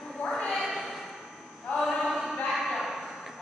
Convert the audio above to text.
Reward it. Oh no, he back jumped.